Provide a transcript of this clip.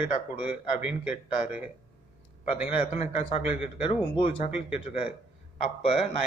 கொடு அப்படின்னு கேட்டார். பார்த்தீங்களா, எத்தனை சாக்லேட் கேட்டிருக்காரு? 9 சாக்லேட் கேட்டிருக்காரு. அப்போ நான்